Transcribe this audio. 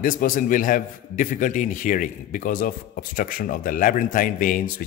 This person will have difficulty in hearing because of obstruction of the labyrinthine veins, which